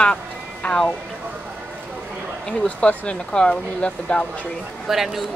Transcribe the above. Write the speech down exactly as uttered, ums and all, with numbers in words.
Knocked out. And he was fussing in the car when he left the Dollar Tree. But I knew.